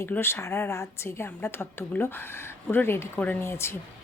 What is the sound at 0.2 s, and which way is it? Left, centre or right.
A woman's voice, left.